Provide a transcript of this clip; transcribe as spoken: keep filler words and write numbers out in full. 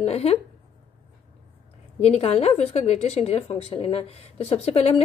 है, ये निकालना है, फिर उसका greatest integer function लेना है। तो सबसे पहले हमने।